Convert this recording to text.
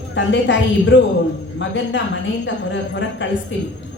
ತಂದೆ ತಾಯಿ ಇಬ್ಬರು ಮಗನ್ನ ಮನೆಯಿಂದ ಹೊರಗೆ ಕಳಿಸ್ತೀವಿ.